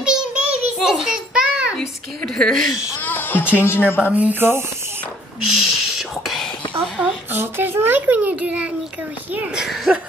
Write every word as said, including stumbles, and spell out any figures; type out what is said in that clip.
Baby Whoa. Sister's bum. You scared her. You changing her bum, Nico? Shh, okay. Oh, oh. She doesn't like when you do that, Nico. Here.